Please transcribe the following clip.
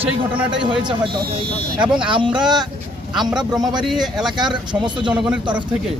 সেই ঘটনাটাই হয়েছে হয়তো। এবং আমরা ব্রহ্মাবাড়ি এলাকার সমস্ত জনগণের তরফ থেকে